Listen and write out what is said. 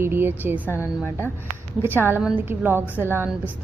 Video చేశాను అనమాట. ఇంకా చాలామందికి వ్లాగ్స్ ఎలా అనిపిస్తుంది.